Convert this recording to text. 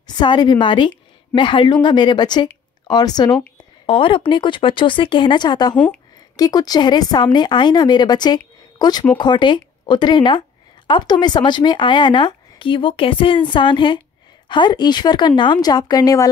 सारी बीमारी मैं हर लूँगा मेरे बच्चे। और सुनो, और अपने कुछ बच्चों से कहना चाहता हूँ कि कुछ चेहरे सामने आए ना मेरे बच्चे, कुछ मुखौटे उतरे ना। अब तुम्हें समझ में आया ना कि वो कैसे इंसान है। हर ईश्वर का नाम जाप करने वाला।